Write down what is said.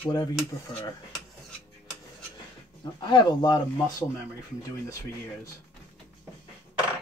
Whatever you prefer. Now, I have a lot of muscle memory from doing this for years.